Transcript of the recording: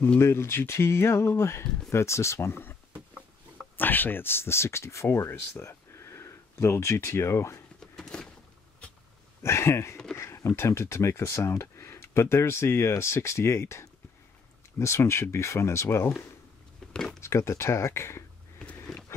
Little GTO. That's this one. Actually, it's the 64 is the little GTO. I'm tempted to make the sound. But there's the 68. This one should be fun as well. It's got the tack.